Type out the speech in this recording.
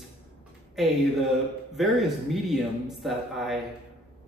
The various mediums that I